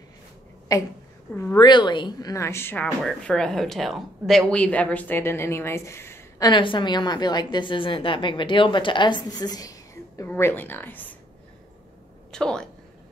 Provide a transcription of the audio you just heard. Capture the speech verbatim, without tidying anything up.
A really nice shower for a hotel that we've ever stayed in anyways. I know some of y'all might be like, this isn't that big of a deal, but to us, this is really nice. Toilet.